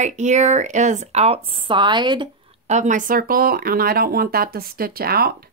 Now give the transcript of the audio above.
Right here is outside of my circle, and I don't want that to stitch out.